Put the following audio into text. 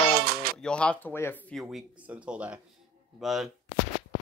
You'll have to wait a few weeks until that. But.